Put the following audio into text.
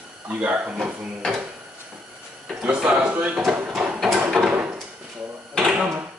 You gotta come up from your side straight. It's coming.